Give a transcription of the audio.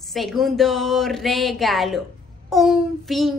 Segundo regalo, un fin